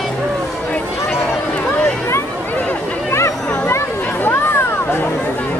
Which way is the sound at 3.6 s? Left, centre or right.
Left.